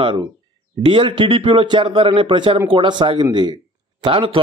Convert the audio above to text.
DL టీడీపీలో చేరతారనే ప్రచారం కూడా సాగింది. తాను.